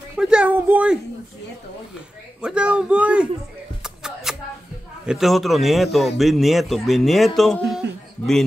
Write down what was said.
What's that, homeboy? What's that, homeboy? Este es otro nieto, bisnieto, bisnieto.